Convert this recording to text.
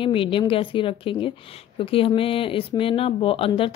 Medium gas ही रखेंगे, क्योंकि हमें इसमें ना अंदर।